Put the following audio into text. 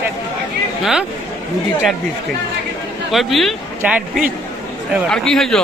হ্যাঁ, রুটি 4 পিস খাইছি। কয় পিস? 4 পিস। আর কি খাইছ?